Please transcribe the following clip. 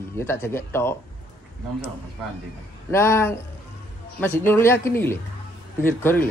Ya tak jegek tok. Nang sapa Mas Pandi? Nang Masjid Nurul Yakin iki lho. Pinggir gor iki lho.